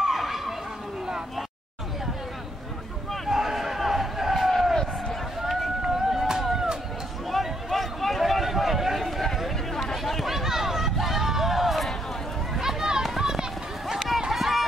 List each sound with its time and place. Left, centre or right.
0.2 s a sound: centre
3.3 s a sound: centre
4.5 s crowd: centre
5.4 s run: centre
5.9 s chop: centre
6.5 s music: centre
7.2 s a sound: centre
12.5 s children playing: centre
13.2 s run: centre
14.3 s run: centre